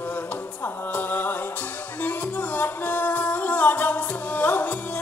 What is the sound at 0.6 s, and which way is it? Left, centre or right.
Music, left.